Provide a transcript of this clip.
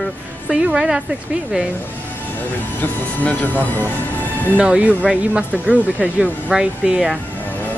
So you right at 6 feet, babe. Maybe just a smidgen under. No, you're right. You must have grew because you're right there.